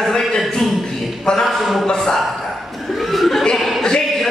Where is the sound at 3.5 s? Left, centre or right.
Centre.